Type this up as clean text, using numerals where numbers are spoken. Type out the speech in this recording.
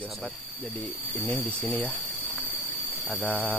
Sahabat, jadi ini di sini ya ada